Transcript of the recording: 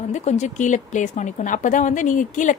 வந்து கொஞ்சம் கீழே ப்ளேஸ் பண்ணிக்கணும். அப்போ தான் வந்து நீங்கள் கீழே